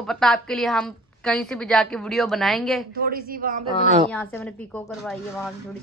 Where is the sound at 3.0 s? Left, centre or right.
Right.